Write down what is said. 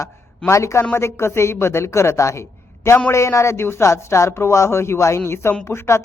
मालिकांमध्ये कसेही बदल करत आहे. त्यामुळे येणाऱ्या दिवसात स्टार प्रवाह ही वाहिनी संपुष्टात.